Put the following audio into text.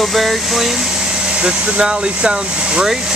Very clean. The Sonali sounds great.